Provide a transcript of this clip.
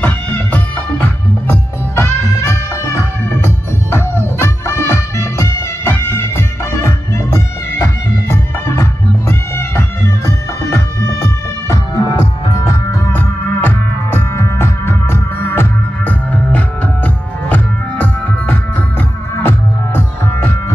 (no speech)